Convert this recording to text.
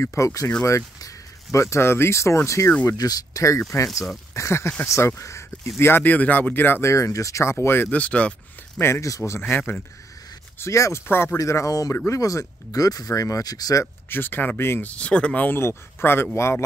Pokes in your leg. But these thorns here would just tear your pants up. So the idea that I would get out there and just chop away at this stuff, man, it just wasn't happening. So yeah, it was property that I owned, but it really wasn't good for very much except just kind of being sort of my own little private wildlife.